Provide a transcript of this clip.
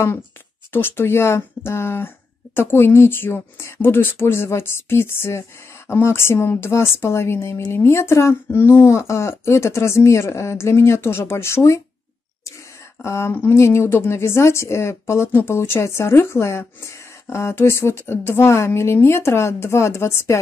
То, что я такой нитью буду использовать спицы максимум 2,5 миллиметра, но этот размер для меня тоже большой. Мне неудобно вязать, полотно получается рыхлое. То есть вот 2 миллиметра, 2,25.